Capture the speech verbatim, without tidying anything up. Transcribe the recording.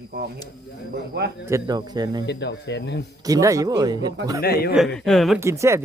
กองเบิ่งว่า เจ็ดดอกแสนหนึ่ง เจ็ดดอกแสนหนึง กินได้อยู่บ่เอ้ยเห็ด กินได้อยู่ เออมันกินแซ่บ.